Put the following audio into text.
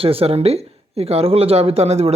చేశారండి. ఇక అర్హుల జాబితా అనేది విడుదల.